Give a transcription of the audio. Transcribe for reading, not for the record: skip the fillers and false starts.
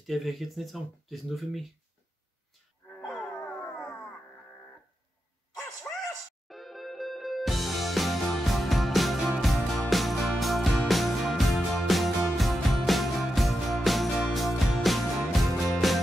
Das darf ich euch jetzt nicht sagen. Das ist nur für mich.